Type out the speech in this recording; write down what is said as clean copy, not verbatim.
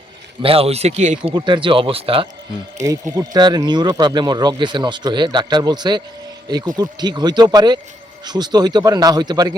ভাইয়া হয়েছে কি, এই কুকুরটার যে অবস্থা, এই কুকুরটার নিউরো প্রবলেম, ওর রগ গেছে নষ্ট হয়ে। ডাক্তার বলছে এই কুকুর ঠিক হইতেও পারে, সুস্থ হইতে পারে, না হইতে পারে।